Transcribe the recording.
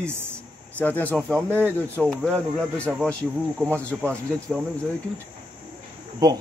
Certains sont fermés, d'autres sont ouverts. Nous voulons un peu savoir chez vous comment ça se passe. Vous êtes fermés, vous avez culte? Bon,